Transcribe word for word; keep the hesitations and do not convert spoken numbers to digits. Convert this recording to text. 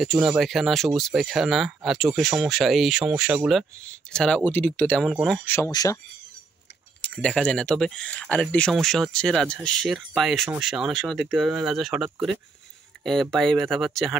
চুনা পায়খানা, সবুজ পায়খানা আর চোখের সমস্যা, এই সমস্যাগুলো ছাড়া অতিরিক্ত তেমন কোনো সমস্যা দেখা যায় না। তবে আরেকটি সমস্যা হচ্ছে রাজহাঁসের পায়ের সমস্যা। অনেক সময় দেখতে পাবেন রাজহাঁস হঠাৎ করে পায়ে ব্যথা পাচ্ছে।